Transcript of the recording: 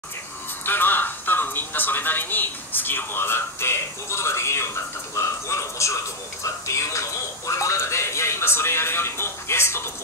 というのは、多分みんなそれなりにスキルも上がって、こういうことができるようになったとか、こういうの面白いと思うとかっていうものも、俺の中で、いや、今それやるよりもゲストと。